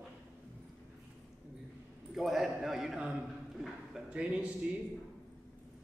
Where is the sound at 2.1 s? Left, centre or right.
Centre.